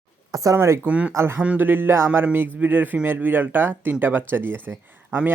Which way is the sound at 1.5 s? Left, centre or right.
Right.